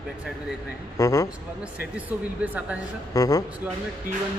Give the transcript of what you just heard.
Back side में देख रहे हैं। उसके बाद में 3700 व्हील बेस आता है सर। उसके बाद में T1।